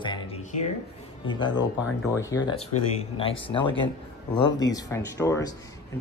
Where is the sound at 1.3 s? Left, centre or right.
Centre.